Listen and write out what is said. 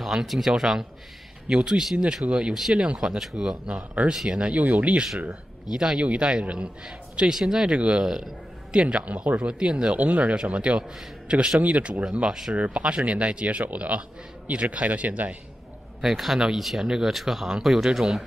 行经销商，有最新的车，有限量款的车啊，而且呢又有历史，一代又一代的人。这现在这个店长吧，或者说店的 owner 叫什么？叫这个生意的主人吧，是80年代接手的啊，一直开到现在。可以看到以前这个车行会有这种。